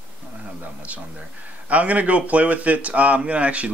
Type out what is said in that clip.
I don't have that much on there. I'm gonna go play with it. I'm gonna actually